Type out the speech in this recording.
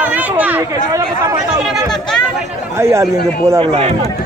Hay alguien que pueda hablar.